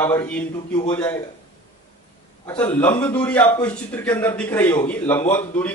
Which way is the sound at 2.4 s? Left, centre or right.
Centre.